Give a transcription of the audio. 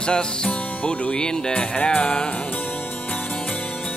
Zas budu jinde hrát.